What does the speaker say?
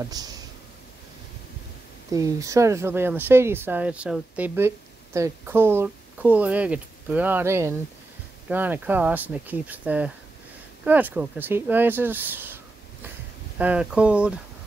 The shutters will be on the shady side, so the cooler air gets brought in, drawn across, and it keeps the garage cool, because heat rises, cold.